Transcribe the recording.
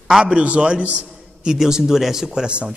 Abre os olhos e Deus endurece o coração de